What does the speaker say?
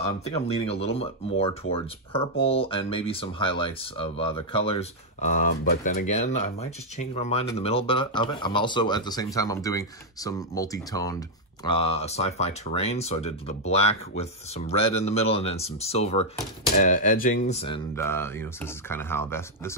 I think I'm leaning a little bit more towards purple and maybe some highlights of other colors. But then again, I might just change my mind in the middle bit of it. I'm also, at the same time, I'm doing some multi-toned sci-fi terrain. So I did the black with some red in the middle and then some silver edgings. And, you know, so this is kind of how this